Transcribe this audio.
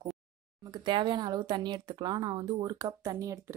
நமக்கு தேவையான அளவு தண்ணி எடுத்துக்கலாம். நான் வந்து 1 கப் தண்ணி எடுத்துருக்கேன்.